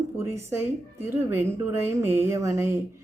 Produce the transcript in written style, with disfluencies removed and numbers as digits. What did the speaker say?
Purisai திருவெண்டுறை மேயவனை.